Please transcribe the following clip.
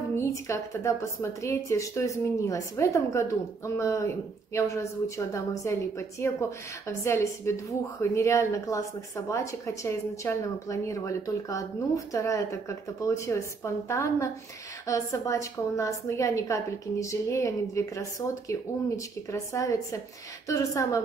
Сравнить как-то, да, посмотреть, что изменилось. В этом году, я уже озвучила, да, мы взяли ипотеку, взяли себе двух нереально классных собачек, хотя изначально мы планировали только одну, вторая так как-то получилась спонтанно, собачка у нас, но я ни капельки не жалею, они две красотки, умнички, красавицы. То же самое.